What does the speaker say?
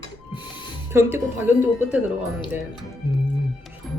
견디고 다 견디고 끝에 들어가는 게.